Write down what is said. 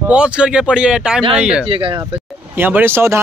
Pause करके पढ़िए, time नहीं है। यहाँ पे यहाँ बड़े सावधान।